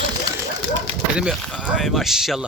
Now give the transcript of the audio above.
Dedim ya ay maşallah.